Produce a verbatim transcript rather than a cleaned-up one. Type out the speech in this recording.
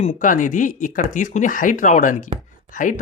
ముక్క అనేది ఇక్కడ తీసుకుని హైట్ రావడానికి హైట్.